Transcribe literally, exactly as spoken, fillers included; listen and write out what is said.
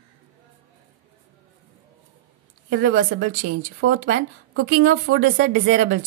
Irreversible change. Fourth one, cooking of food is a desirable